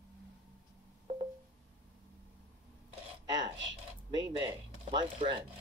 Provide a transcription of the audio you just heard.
Ash. Mei Mei, my friend.